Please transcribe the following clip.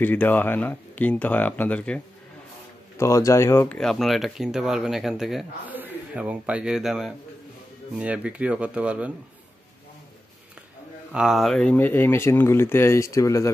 Free দেওয়া হয় না, কিনতে হয় আপনাদেরকে। তো যাই হোক, আপনারা এটা কিনতে পারবেন এখান থেকে এবং পাইকারি দামে নিয়ে বিক্রিও করতে পারবেন। আর এই মেশিনগুলিতে, এই স্টেবিলাইজার।